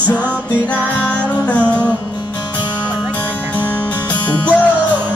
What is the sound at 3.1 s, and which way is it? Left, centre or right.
Music, centre.